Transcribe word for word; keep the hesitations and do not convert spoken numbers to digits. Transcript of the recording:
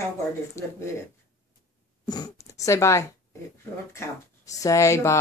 Where this lip is. Say bye. It sure counts. Say bye.